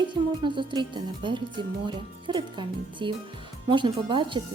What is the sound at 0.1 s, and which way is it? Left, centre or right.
Speech, centre.